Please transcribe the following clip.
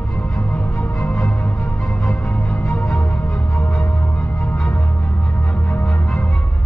(no speech)